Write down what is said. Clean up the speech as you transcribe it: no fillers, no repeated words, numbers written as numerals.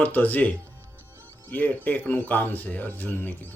તજે, એ ટેકનું કામ છે, અર્જુનને કીધું.